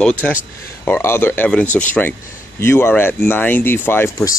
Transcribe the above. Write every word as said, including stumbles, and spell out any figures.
Load test or other evidence of strength. You are at ninety-five percent.